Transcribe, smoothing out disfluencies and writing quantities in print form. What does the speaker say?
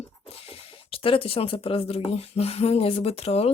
4000 po raz drugi. No, niezły troll.